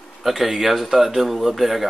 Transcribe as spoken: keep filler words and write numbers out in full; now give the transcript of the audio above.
Okay, you guys, I thought I'd do a little update. I got